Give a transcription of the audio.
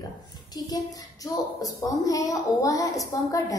ठीक है, जो स्पर्म है या ओवा है, स्पर्म का।